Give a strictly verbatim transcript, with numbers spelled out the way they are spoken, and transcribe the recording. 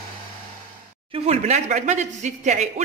شوفوا البنات، بعد ما درت الزيت تاعي.